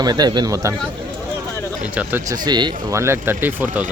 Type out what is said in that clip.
అయితే అయిపోయింది మొత్తానికి. ఈ జత వచ్చేసి 1,34,000.